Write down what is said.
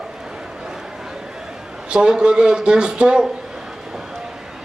సౌకర్యాలు తీరుస్తూ.